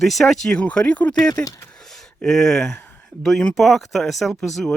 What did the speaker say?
10 глухарі крутити до імпакта СЛПЗ.